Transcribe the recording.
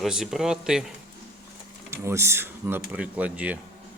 Розібрати. Ось на прикладі.